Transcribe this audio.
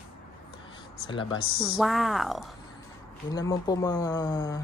Sa labas. Wow! Yun naman po mga.